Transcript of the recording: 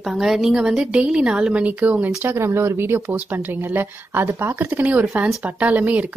நீங்க வந்து டெய்லி 4 மணிக்கு உங்க இன்ஸ்டாகிராம்ல ஒரு வீடியோ போஸ்ட் பண்றீங்கல்ல, அது பாக்குறதுக்குன்னே ஒரு ஃபேன்ஸ் பட்டாளமே இருக்கு.